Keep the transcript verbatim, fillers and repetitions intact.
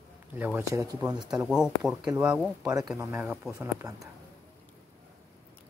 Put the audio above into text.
Le voy a echar aquí por donde está el huevo. ¿Por qué lo hago? Para que no me haga pozo en la planta.